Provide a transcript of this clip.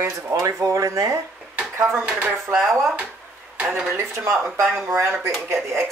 Of olive oil in there. Cover them in a bit of flour, and then we lift them up and bang them around a bit and get the